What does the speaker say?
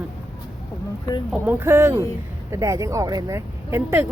6 โมงครึ่ง 6 โมงครึ่งแต่แดดยังออกเลยไหมเห็นตึก